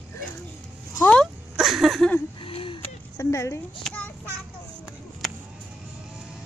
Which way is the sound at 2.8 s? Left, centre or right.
Left.